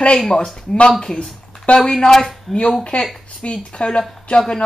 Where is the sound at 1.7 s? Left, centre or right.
Left.